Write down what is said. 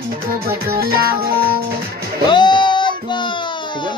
खूब डोला हो। बोल।